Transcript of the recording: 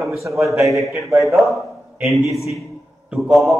Commission was directed by the NDC to come up.